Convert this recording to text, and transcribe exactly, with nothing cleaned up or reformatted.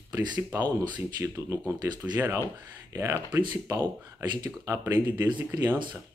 Principal no sentido, no contexto geral, é a principal, a gente aprende desde criança.